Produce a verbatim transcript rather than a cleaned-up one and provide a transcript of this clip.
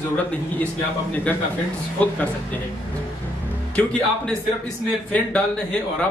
ज़रूरत नहीं है। इसमें आप अपने घर का पेंट खुद कर सकते हैं, क्योंकि आपने सिर्फ इसमें पेंट डालना है और आप।